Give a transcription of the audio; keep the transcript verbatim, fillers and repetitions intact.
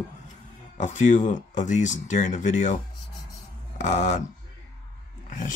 A few of these during the video. Uh,